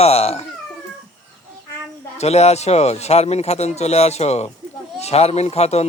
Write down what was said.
চলে আসো শারমিন খাতুন, চলে আসো শারমিন খাতুন।